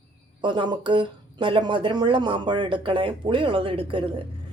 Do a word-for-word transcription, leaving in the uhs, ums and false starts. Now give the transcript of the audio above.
അപ്പോൾ നമുക്ക് നല്ല മധുരമുള്ള മാമ്പഴം എടുക്കണേ, പുളിയുള്ളത് എടുക്കരുത്.